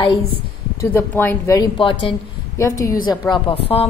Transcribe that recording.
To the point, very important. You have to use a proper form.